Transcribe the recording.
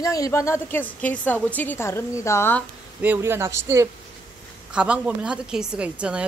그냥 일반 하드 케이스하고 질이 다릅니다. 왜 우리가 낚싯대 가방 보면 하드 케이스가 있잖아요.